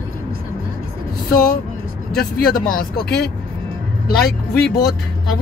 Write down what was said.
So just wear the mask, okay? Like we both.